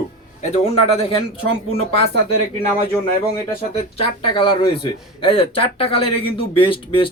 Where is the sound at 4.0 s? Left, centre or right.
Left.